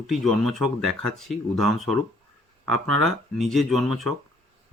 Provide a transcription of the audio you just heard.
দুটি জন্মছক দেখাচ্ছি উদাহরণস্বরূপ, আপনারা নিজের জন্মছক।